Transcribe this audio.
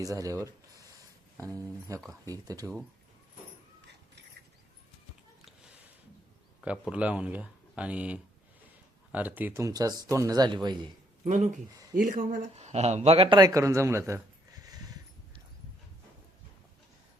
झाल्यावर आणि हे का हे इथं ठेवू. कापूर लावून घ्या आणि आरती तुमच्याच तोंडनं झाली पाहिजे. म्हणू की येईल का हो मला? हा, बघा ट्राय करून जमलं तर.